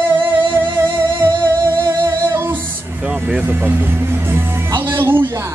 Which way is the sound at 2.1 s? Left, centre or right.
Right.